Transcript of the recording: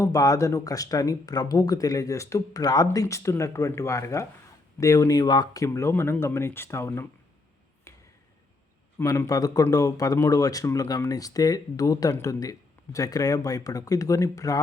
బాధను, కష్టాన్ని ప్రభువుకు తెలియజేస్తూ ప్రార్థించుతున్నటువంటి వారుగా దేవుని వాక్యంలో మనం గమనించుతూ ఉన్నాం. మనం 11, 13 వచనంలో గమనిస్తే దూత అంటుంది, జకరయ్య భయపడకు, ఇదిగో నీ.